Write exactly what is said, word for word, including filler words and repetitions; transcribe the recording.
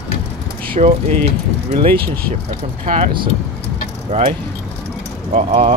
Show a relationship, a comparison, right? Uh, uh,